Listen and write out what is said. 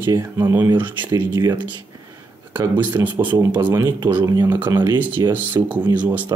На номер 4 девятки. Как быстрым способом позвонить, тоже у меня на канале есть, я ссылку внизу оставлю.